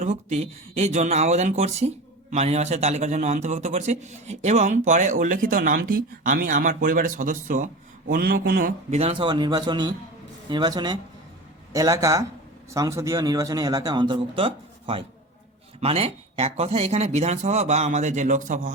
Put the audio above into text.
অন্তর্ভুক্তি এই জন্য আবেদন করছি, মানে নির্বাচন তালিকার জন্য অন্তর্ভুক্ত করছি এবং পরে উল্লেখিত নামটি আমি আমার পরিবারের সদস্য অন্য কোনো বিধানসভা নির্বাচনে এলাকা, সংসদীয় নির্বাচনী এলাকায় অন্তর্ভুক্ত হয়। মানে এক কথায় এখানে বিধানসভা বা আমাদের যে লোকসভা।